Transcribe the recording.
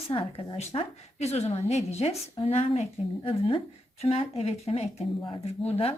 Arkadaşlar biz o zaman ne diyeceğiz? Önerme eklemin adını tümel evetleme eklemi vardır. Burada.